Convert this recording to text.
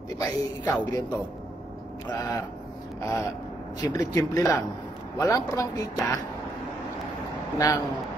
Di ba, ikaw, ganito. Simple-simple lang. Walang prangkisa ng